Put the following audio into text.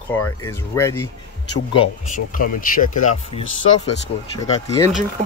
Car is ready to go. So come and check it out for yourself. Let's go and check out the engine.